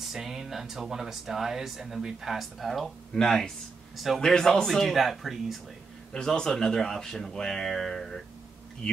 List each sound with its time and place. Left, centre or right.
0.1 s a man's voice: centre
6.1 s speech: centre